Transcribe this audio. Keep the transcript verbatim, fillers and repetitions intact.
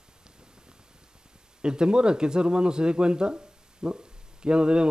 El temor a que el ser humano se dé cuenta, ¿no?, que ya no debemos.